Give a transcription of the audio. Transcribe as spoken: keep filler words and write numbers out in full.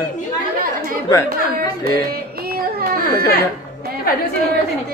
Cepat. Eh. Cepat, cepat, cepat. Cepat duduk sini, duduk sini.